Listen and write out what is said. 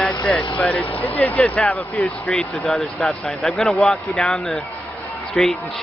That's it, but it just have a few streets with other stop signs. I'm going to walk you down the street and